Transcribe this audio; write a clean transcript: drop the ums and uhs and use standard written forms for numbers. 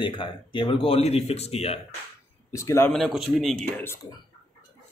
देखा है, केबल को ओनली रिफिक्स किया है, इसके अलावा मैंने कुछ भी नहीं किया है इसको।